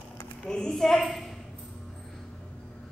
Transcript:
Daisy, sit.